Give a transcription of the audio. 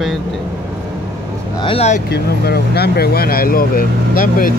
Painting. I like him, number one, I love him. Number